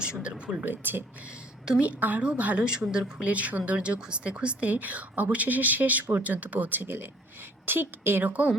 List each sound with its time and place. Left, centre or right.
0.0 s speech: right
0.6 s a woman's voice: right
1.8 s a woman's voice: right
2.6 s speech: right
3.2 s a woman's voice: right
4.7 s speech: right
7.6 s a woman's voice: right
8.2 s a woman's voice: right